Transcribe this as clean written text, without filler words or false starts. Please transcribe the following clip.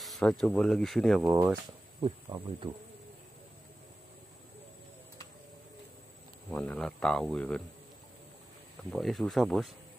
Saya coba lagi sini ya bos. Wih, apa itu? Manalah tahu ya kan. Tempatnya susah bos.